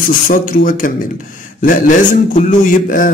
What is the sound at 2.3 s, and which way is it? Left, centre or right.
Speech, left.